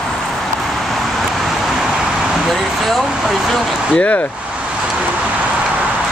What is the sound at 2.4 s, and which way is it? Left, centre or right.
Speech, centre.